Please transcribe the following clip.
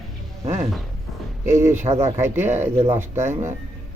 হ্যাঁ, এই যে সাদা খাইতে এই যে লাস্ট টাইমে।